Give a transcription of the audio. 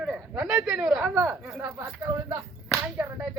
2500. ஆமா. நான் பக்கம் விழுந்தா வாங்கிக்க 2500.